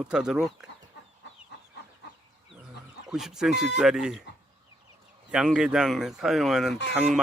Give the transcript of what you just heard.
못하도록 90cm짜리 양계장 사용하는.